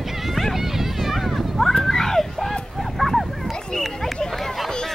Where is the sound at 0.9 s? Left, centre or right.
Centre.